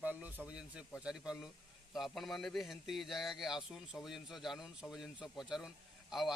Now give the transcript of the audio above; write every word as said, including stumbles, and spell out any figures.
ପାରିଲୁ, ସବୁ ଜିନିଷ ପଚାରି ପାରିଲୁ। ତ ଆପଣମାନେ ବି ହେନ୍ତି ଜାଗାକେ ଆସୁନ୍, ସବୁ ଜିନିଷ ଜାଣୁନ୍, ସବୁ ଜିନିଷ ପଚାରୁନ୍ ଆଉ।